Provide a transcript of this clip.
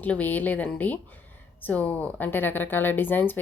వేయలేదండి. సో అంటే రకరకాల డిజైన్స్.